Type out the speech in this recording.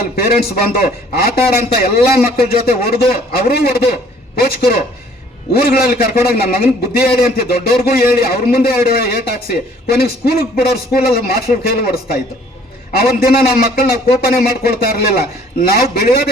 Parents ಬಂದು ಆಟ ಆಡಂತ ಎಲ್ಲ ಮಕ್ಕಳ ಜೊತೆ ಹೊಡೆದು, ಅವರು ಹೊಡೆದು, ಪೋಷಕರು ಊರುಗಳಲ್ಲಿ ಕರ್ಕೊಂಡೋಗಿ ನಮ್ಮ ಮಗನ ಬುದ್ಧಿ ಹೇಳಿ ಅಂತ ದೊಡ್ಡವ್ರಿಗೂ ಹೇಳಿ, ಅವ್ರ ಮುಂದೆ ಎರಡು ಏಟ್ ಹಾಕ್ಸಿ, ಕೊನೆಗೆ ಸ್ಕೂಲಿಗೆ ಬಿಡೋರು ಸ್ಕೂಲಲ್ಲಿ ಮಾಸ್ಟರ್ ಕೈಲಿ ಹೊಡೆಸ್ತಾ ಇದ್ರು. ಅವನ್ ದಿನ ನಮ್ಮ ಮಕ್ಕಳು ನಾವು ಕೋಪನೆ ಮಾಡ್ಕೊಳ್ತಾ ಇರ್ಲಿಲ್ಲ. ನಾವು ಬೆಳೆಯೋದೇ.